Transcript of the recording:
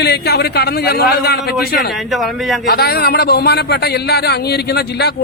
അവർ കടന്നു ചെന്നുള്ളതാണ് പെറ്റീഷനാണ്. അതായത് നമ്മുടെ ബഹുമാനപ്പെട്ട എല്ലാവരും അംഗീകരിക്കുന്ന ജില്ലാ.